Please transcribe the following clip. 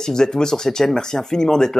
Si vous êtes nouveau sur cette chaîne, merci infiniment d'être là.